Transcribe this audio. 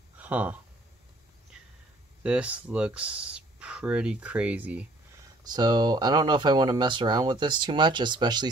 Huh. This looks pretty crazy. So I don't know if I want to mess around with this too much, especially